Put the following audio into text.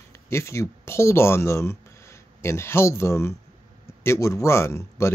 If you pulled on them and held them, it would run, but